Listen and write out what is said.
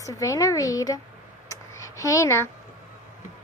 Savannah Reed, Hannah.